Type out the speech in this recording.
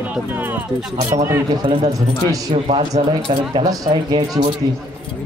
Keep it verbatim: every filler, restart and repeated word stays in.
आता मात्र इथे फलंदाज रुपेश बाद झालाय, कारण त्याला स्ट्राईक घ्यायची होती.